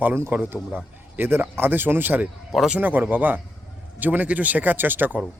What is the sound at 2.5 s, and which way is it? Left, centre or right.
Speech, centre.